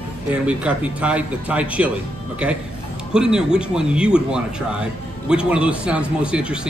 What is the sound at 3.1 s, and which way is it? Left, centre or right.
Speech, centre.